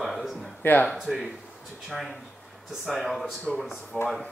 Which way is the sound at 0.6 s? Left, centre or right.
Left.